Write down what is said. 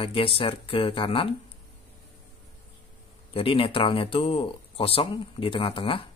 Geser ke kanan. Jadi netralnya itu kosong di tengah-tengah.